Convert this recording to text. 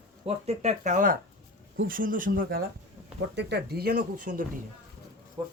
প্রত্যেকটা কালার খুব সুন্দর সুন্দর কালার, প্রত্যেকটা ডিজাইনও খুব সুন্দর ডিজাইন।